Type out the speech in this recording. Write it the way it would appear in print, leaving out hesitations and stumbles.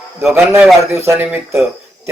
दोघांनाही वाढदिवसानिमित्त.